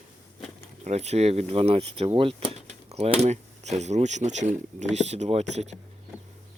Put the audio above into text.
Працює від 12 вольт, клеми, це зручно, чим 220.